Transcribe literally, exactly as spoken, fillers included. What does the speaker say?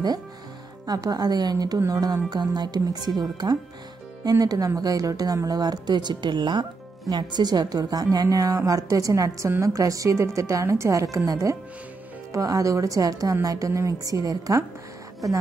അപ്പോൾ അത് കഴിഞ്ഞിട്ട് ഒന്നുകൂടെ നമുക്ക് നന്നായിട്ട് മിക്സ് ചെയ്ത് കൊടുക്കാം. എന്നിട്ട് നമുക്ക് അതിലോട്ട് നമ്മൾ വറുത്ത് വെച്ചിട്ടുള്ള നട്ട്സ് ചേർത്ത് കൊടുക്കാം. ഞാൻ വറുത്ത് വെച്ച നട്ട്സ് ഒന്ന് ക്രഷ് ചെയ്തെടുത്തിട്ടാണ് ചേർക്കുന്നത്. അപ്പോൾ അതുകൂടെ ചേർത്ത് നന്നായിട്ടൊന്ന് മിക്സ് ചെയ്തെടുക്കാം. അപ്പോൾ.